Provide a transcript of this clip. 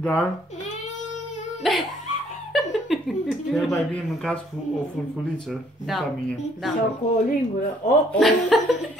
Dar cel mai bine mâncați cu o furculiță, nu ca mine. Da. Sau cu o lingură. Oh, oh.